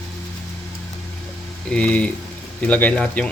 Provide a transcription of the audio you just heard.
Ilagay lahat yung